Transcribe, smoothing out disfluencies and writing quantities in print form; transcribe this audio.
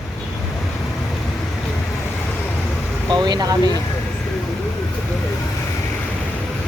Pauwi na kami.